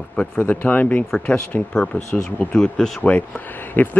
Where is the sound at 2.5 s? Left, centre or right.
Centre.